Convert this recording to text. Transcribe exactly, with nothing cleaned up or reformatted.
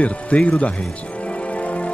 Certeiro da rede.